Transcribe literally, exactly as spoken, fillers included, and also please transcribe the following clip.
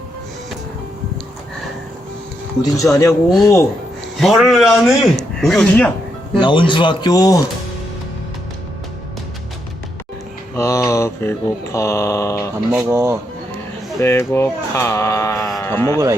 어딘 줄 아냐고. 말을 왜 안 해? 여기 어디냐? 라온중학교. 아, 배고파. 밥 먹어. 배고파. 밥 먹으라.